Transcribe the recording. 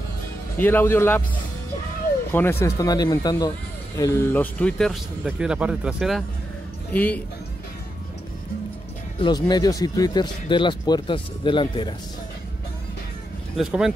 Y el Audio Labs, con ese están alimentando los tweeters de aquí de la parte trasera y los medios y tweeters de las puertas delanteras. Les comento.